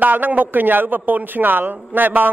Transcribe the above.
ដល់ហ្នឹងមុខកញើប្រពន្ធឆ្ងល់ណែបង។